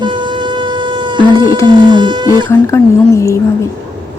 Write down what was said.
আমাদের এটা নিয়ম, এখানকার নিয়ম এইভাবে।